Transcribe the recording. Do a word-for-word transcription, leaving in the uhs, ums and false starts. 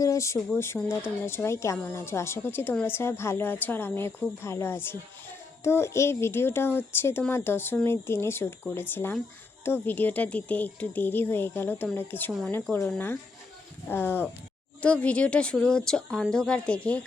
শুভ সন্ধ্যা, তোমরা সবাই কেমন আছো? আশা করছি তোমরা সবাই ভালো আছো আর আমিও খুব ভালো আছি। তো এই ভিডিওটা হচ্ছে তোমার দশমীর দিনে শ্যুট করেছিলাম। তো ভিডিওটা দিতে একটু দেরি হয়ে গেল, তোমরা কিছু মনে করো না। তো ভিডিওটা শুরু হচ্ছে অন্ধকার থেকে।